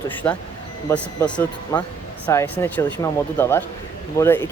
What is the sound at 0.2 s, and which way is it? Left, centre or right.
Speech, centre.